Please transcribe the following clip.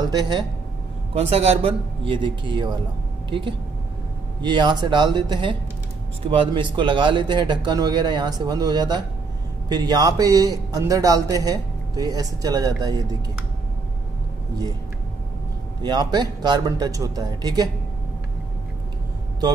डालते हैं कौन सा कार्बन, ये देखिए ये वाला, ठीक है, ये यहाँ से डाल देते हैं। उसके बाद में इसको लगा लेते हैं, ढक्कन वगैरह यहाँ से बंद हो जाता है। फिर यहाँ पे ये अंदर डालते हैं तो ये ऐसे चला जाता है, ये देखिए ये, तो यहाँ पे कार्बन टच होता है, ठीक है। तो।